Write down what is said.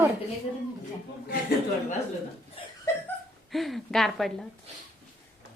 गार पडला.